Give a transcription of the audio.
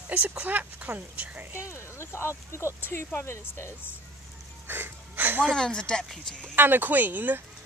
It's a crap country. Yeah, look at our, we've got two prime ministers. Well, one of them's a deputy. And a queen.